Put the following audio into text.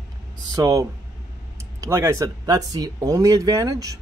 So, like I said, that's the only advantage.